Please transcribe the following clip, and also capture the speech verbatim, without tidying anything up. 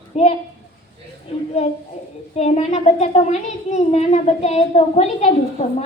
તે તે નાના બચ્ચા તો માની જ નહીં. નાના બચ્ચાએ તો ખોલી કાઢ્યું તો.